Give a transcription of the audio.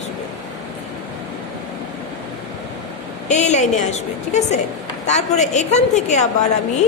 আসবে, এই লাইনে আসবে, ঠিক আছে? তারপরে এখান থেকে আবার আমি